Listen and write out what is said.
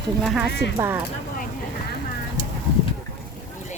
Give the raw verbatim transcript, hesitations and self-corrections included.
ถุงละห้าสิบบาท